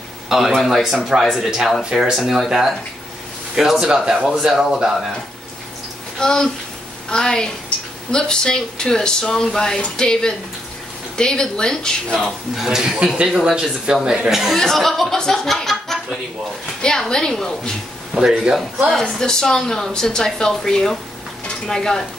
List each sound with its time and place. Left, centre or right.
0.3 s speech: centre
0.7 s speech: centre
1.2 s speech: centre
6.1 s speech: centre
12.6 s speech: centre
14.6 s speech: centre
18.1 s speech: centre
19.1 s speech: centre
21.5 s stir: centre